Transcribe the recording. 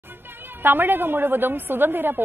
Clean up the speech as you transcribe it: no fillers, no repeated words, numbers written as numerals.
தமிழகம் முழுவதும் சுதந்திர